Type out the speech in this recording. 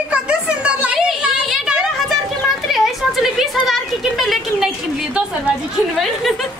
कते सुंदर लागे। ई 11,000 के मात्र है, सोचली 20,000 के किनबै लेकिन नहीं किनली, दोसर बाजी किनबै।